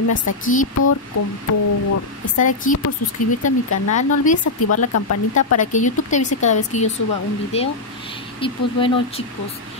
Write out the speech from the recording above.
Hasta aquí, por estar aquí, por suscribirte a mi canal. No olvides activar la campanita para que YouTube te avise cada vez que yo suba un video. Y pues bueno, chicos,